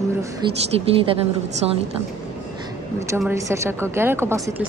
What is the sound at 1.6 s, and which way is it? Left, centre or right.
Speech, centre.